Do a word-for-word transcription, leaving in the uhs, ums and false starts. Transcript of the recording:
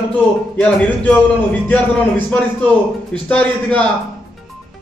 ఇలా నిరుద్యోగులను, విద్యార్థులను విస్మరిస్తూ ఇష్టారీతిగా.